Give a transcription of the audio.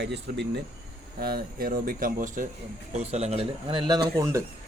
Digester bin, aerobic compost പൊതുസ്ഥലങ്ങളിൽ, അങ്ങനെ എല്ലാം നമുക്കുണ്ട്.